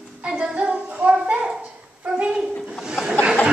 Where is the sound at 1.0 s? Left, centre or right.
Right.